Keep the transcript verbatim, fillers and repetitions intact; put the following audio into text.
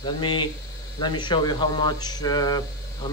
Let me let me show you how much uh, I'm